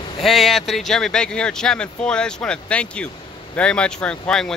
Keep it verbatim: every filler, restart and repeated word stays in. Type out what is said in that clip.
Hey Anthony, Jeremy Baker here at Chapman Ford. I just want to thank you very much for inquiring with